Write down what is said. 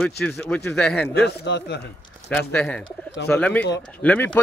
Which is the hen? This? That's the hen. That's the hen. So let me put.